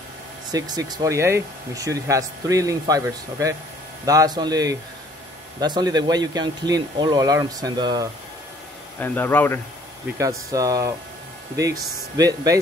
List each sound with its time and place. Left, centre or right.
0.5 s speech: centre
9.0 s speech: centre
10.1 s speech: centre